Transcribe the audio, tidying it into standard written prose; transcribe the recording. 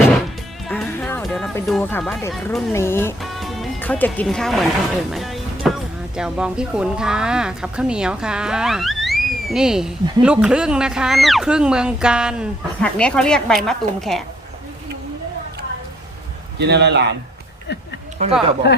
อ้าวเดี๋ยวเราไปดูค่ะว่าเด็กรุ่นนี้ เขาจะกินข้าวเหมือนคนอื่นไหมแจ่วบองพี่ขุนค่ะขับข้าวเหนียวค่ะ นี่ ลูกครึ่งนะคะ ลูกครึ่งเมืองการผักเนี้ยเขาเรียกใบมะตูมแขก กินอะไรหลาน ก็ บอก